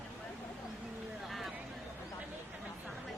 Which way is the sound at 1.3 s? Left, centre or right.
Centre.